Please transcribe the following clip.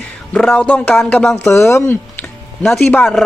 เราต้องการกำลังเสริมณที่บ้าน